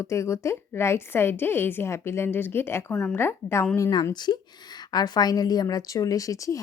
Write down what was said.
এগোতে রাইট সাইডে এই যে হ্যাপিল্যান্ডের গেট, এখন আমরা ডাউনে নামছি। আর ফাইনালি আমরা চলে এসেছি।